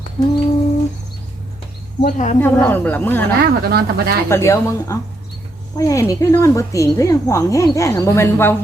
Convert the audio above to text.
อืม บ่ถาม ถ้าเราละเมื่อเนาะ นะเขาก็นอนธรรมดา ก็เลี้ยวมึงเอ้า พ่อใหญ่นี่คือนอนบ่ติงคือยังห่วงแห้งแท้บ่แม่นว่า